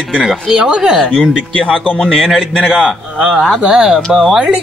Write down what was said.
ನಿನಗ? ಯಾವಾಗ? ಇವ್ನ್ ಡಿಕ್ಕಿ ಹಾಕೋ ಮುನ್ನ ಏನ್ ಹೇಳಿದ್ ನಿನಗ? ಅದ ಒಳ್ಳೆ.